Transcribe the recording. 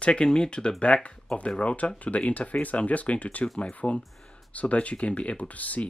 Taking me to the back of the router, to the interface. I'm just going to tilt my phone so that you can be able to see.